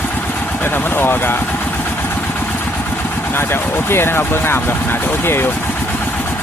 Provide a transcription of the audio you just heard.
แต่ถ้ามันออกอะ น่าจะโอเคนะครับเบื้องน้ำแล้วน่าจะโอเคอยู่